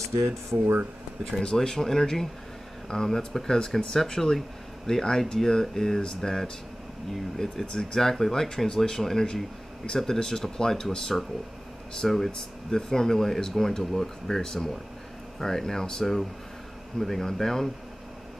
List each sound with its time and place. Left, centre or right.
1.4 s speech: centre